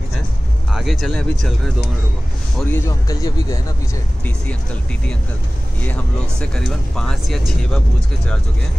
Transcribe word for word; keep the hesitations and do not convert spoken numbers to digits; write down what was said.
हैं? आगे चलें, अभी चल रहे हैं, दो मिनट रुको। और ये जो अंकल जी अभी गए ना पीछे, T C uncle, T T uncle, ये हम लोग से करीबन पाँच या छः बार पूछ के चला चुके हैं।